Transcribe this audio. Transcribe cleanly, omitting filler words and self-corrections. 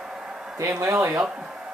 Dan Lally up.